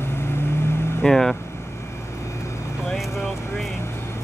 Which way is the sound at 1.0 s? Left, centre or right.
Centre.